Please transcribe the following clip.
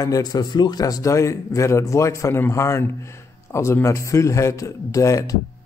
Daut: Veflucht es dee, wäa daut Woakj von däm Harn, aulsoo met Fulheit deit.